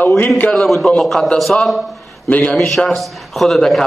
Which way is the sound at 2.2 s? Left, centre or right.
Centre.